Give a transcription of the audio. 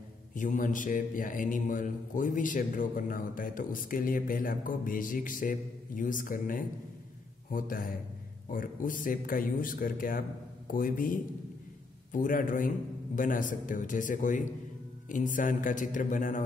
Human shape या animal, कोई भी शेप ड्रॉ करना होता है तो उसके लिए पहले आपको basic shape use करने होता है और उस शेप का यूज़ करके आप कोई भी पूरा ड्राइंग बना सकते हो। जैसे कोई इंसान का चित्र बनाना।